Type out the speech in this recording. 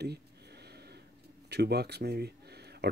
$2 maybe. Or